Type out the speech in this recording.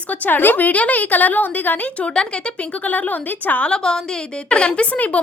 తీసుకొచ్చాడు. ఇది వీడియోలో ఈ కలర్ లో ఉంది కానీ చూడడానికి అయితే పింక్ కలర్ లో ఉంది. చాలా బాగుంది. ఇది ఇక్కడ కనిపిస్తున్న ఈ.